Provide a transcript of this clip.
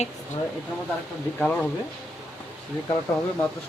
এটার মধ্যে আরেকটা কালার হবে, এই কালারটা হবে মাত্র।